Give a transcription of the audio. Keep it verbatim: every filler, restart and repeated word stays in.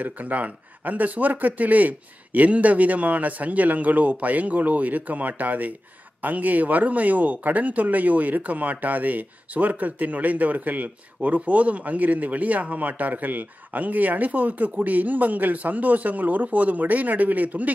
இருக்கின்றான். அந்த சுவர்க்கத்திலே எந்த விதமான சஞ்சலங்களோ பயங்களோ இருக்க மாட்டாதே. அங்கே வறுமையோ கடன் தொல்லையோ இருக்க மாட்டாதே. சுவர்க்கத்தில் நுழைந்தவர்கள் ஒருபோதும் அங்கிருந்து வெளியாக மாட்டார்கள். அங்கே அனுபவிக்கக்கூடிய இன்பங்கள் சந்தோஷங்கள் ஒருபோதும் இடைநடுவிலே துண்டி.